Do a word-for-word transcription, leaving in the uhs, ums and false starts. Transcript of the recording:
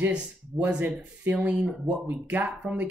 Just wasn't feeling what we got from the